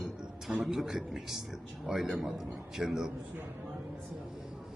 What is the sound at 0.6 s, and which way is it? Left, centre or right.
A man's voice, centre.